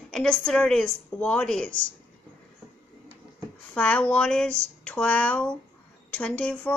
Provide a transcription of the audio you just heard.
And the third is wattage. 5 wattage, 12, 24.